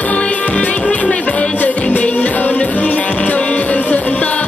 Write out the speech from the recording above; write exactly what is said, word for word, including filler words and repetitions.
Cánh bay về cho tim mình nao nức trong hương xuân ta.